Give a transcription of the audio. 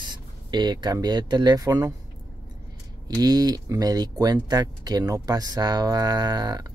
Cambié de teléfono y me di cuenta que no pasaba.